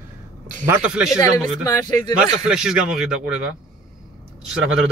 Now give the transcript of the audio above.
მარტო ფლეშის გამო ღირდა. მარტო ფლეშის გამო ღირდა ყურება. სწრაფად რო.